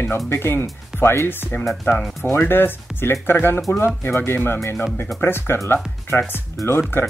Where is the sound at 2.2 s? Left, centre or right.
Left.